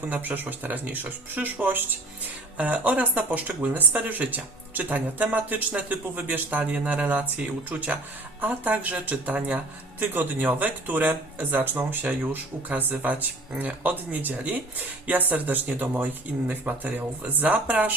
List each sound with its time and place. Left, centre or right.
0.1 s speech: right